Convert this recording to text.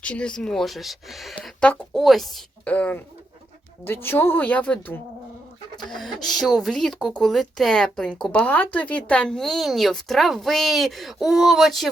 Чи не зможеш. Так ось, до чого я веду. Що влітку, коли тепленько, багато вітамінів, трави, овочів.